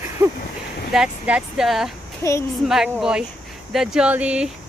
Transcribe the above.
That's the King smart boy, the jolly.